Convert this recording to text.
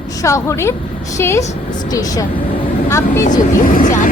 শহরের শেষ স্টেশন। আপনি যদি চান।